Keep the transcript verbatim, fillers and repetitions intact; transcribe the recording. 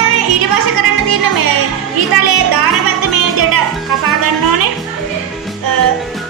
ඊට පස්සේ කරන්න තියෙන්නේ මේ ඊතලේ දාන පැත්ත මේ විදිහට කපා ගන්න ඕනේ.